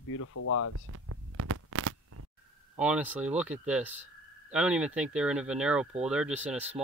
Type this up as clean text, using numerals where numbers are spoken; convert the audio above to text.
Beautiful lives. Honestly, look at this. I don't even think they're in a Venero pool. They're just in a small